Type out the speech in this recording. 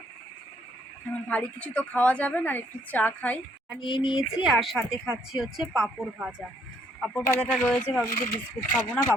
এখন ভারী কিছু তো খাওয়া যাবে না, আর একটু চা খাই। নিয়ে নিয়েছি, আর সাথে খাচ্ছি হচ্ছে পাঁপড় ভাজা। পাঁপড় ভাজাটা রয়েছে, ভাবছি যে বিস্কুট খাবো না।